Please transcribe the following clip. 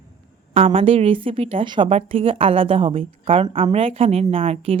আমাদের রেসিপিটা সবার থেকে আলাদা হবে, কারণ আমরা এখানে নারকেল।